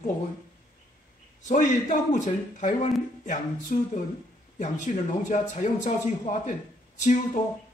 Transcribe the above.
过分。所以到目前，台湾养猪的养畜的农家采用沼气发电几乎都。